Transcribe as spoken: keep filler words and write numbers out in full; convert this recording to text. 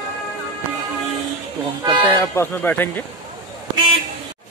तो हम चलते हैं, अब बस में बैठेंगे।